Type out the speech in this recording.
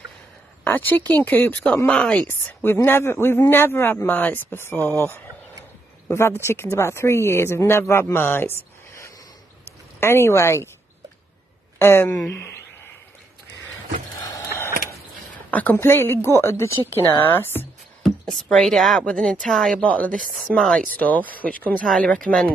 Our chicken coop's got mites. We've never had mites before. We've had the chickens about 3 years. We've never had mites. Anyway, I completely gutted the chicken house and sprayed it out with an entire bottle of this mite stuff, which comes highly recommended.